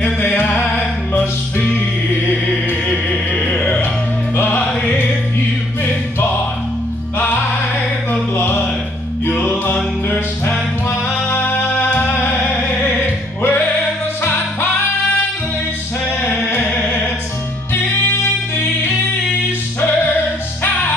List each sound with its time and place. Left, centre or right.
0.0 s music: left
2.9 s music: left
3.5 s music: centre
4.6 s music: left
8.1 s music: left
11.1 s music: left